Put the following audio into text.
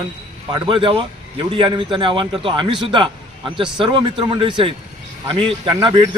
पाठबळ द्यावं एवढी या निमित्ताने आवाहन करतो. आम्ही सुद्धा आमच्या सर्व मित्रमंडळीसहित आम्ही त्यांना भेट.